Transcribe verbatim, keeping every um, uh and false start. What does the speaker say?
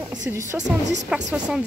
C'est du soixante-dix par soixante-dix.